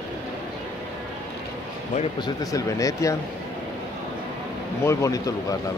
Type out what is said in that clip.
Bueno, pues este es el Venetian. Muy bonito lugar, la